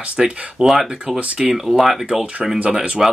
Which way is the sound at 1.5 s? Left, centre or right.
Centre.